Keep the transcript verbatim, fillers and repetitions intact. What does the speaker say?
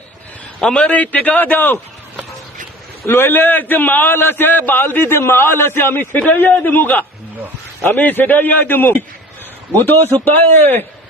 আমার এই টাকা দাও, লইলে যে মাল আছে, বালতিতে মাল আছে, আমি সেটাই দেবো গা, আমি সেটাই দেবো। গত সপ্তাহে।